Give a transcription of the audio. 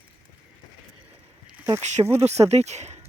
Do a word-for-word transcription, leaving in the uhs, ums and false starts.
Так що буду садити.